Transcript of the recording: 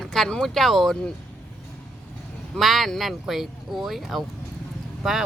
คันหมู่เจ้า มานั่นข่อยโอ้ยเอา ป้า